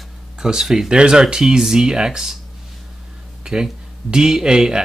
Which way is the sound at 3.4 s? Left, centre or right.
Centre.